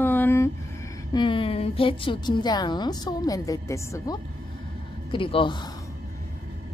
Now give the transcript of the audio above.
배추 김장 소 만들 때 쓰고, 그리고.